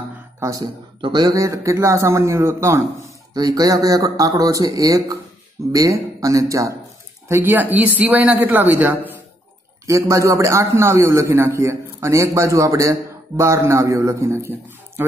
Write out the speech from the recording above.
થશે. તો કયા કયા કેટલા સામાન્ય? 3. તો એ કયા કયા આંકડો છે? 1, 2 અને 4 થઈ ગયા. એ સિવાયના કેટલા વધ્યા? એક બાજુ આપણે 8ના અવયવ લખી નાખીએ અને એક બાજુ આપણે 12ના અવયવ લખી નાખીએ. હવે.